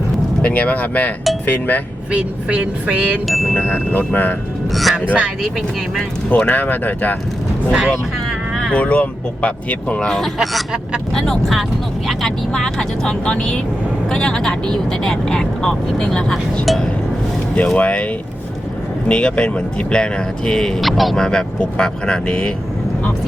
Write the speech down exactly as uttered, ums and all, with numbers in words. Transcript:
เป็นไงบ้างครับแม่ ฟินไหม ฟินฟินฟิน แป๊บนึงนะฮะ รถมา ถาม ด้วย สายนี้เป็นไงมั่ง โผล่หน้ามาหน่อยจ้ะผู้ร่วม ค่ะ ผู้ร่วมปุบปับทริปของเรา สนุกค่ะ สนุกอากาศดีมากค่ะจนถึงตอนนี้ก็ยังอากาศดีอยู่แต่แดดแอบออกนิดนึงแล้วค่ะ ใช่ เดี๋ยวไว้ นี่ก็เป็นเหมือนทริปแรกนะ ที่ออกมาแบบปุบปับขนาดนี้ ออก